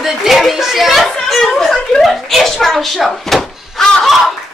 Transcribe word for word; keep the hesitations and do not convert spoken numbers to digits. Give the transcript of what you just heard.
The Demi Show. This is the Ishmael Show. Uh-huh.